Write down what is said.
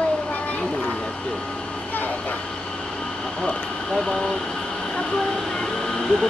やってよ。あ、ほら、バイバイ。どこ？